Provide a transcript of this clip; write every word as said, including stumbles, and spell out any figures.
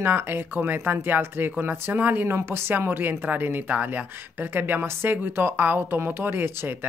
E come tanti altri connazionali non possiamo rientrare in Italia perché abbiamo a seguito auto, motori eccetera.